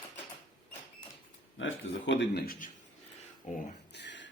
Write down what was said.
Бачите, заходить нижче. О.